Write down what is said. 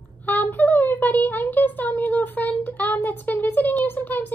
Hello everybody. I'm just your little friend that's been visiting you sometimes.